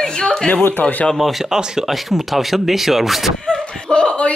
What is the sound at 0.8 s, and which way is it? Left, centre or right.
Speech, left.